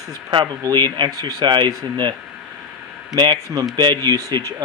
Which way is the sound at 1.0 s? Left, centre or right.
Right.